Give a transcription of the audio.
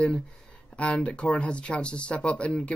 In, and Corrin has a chance to step up and give